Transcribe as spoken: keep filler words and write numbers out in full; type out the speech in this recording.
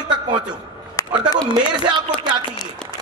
तक पहुंचो। और देखो मेरे से आपको क्या चाहिए।